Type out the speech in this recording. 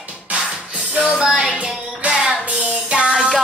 Nobody can drag me down.